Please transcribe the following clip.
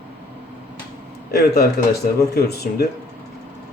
Evet arkadaşlar, bakıyoruz şimdi.